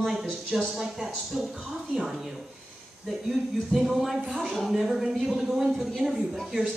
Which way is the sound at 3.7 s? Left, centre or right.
Centre.